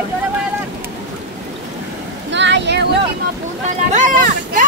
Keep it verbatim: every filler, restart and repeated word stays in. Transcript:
No, ahí es último punto de la... ¡Vaya!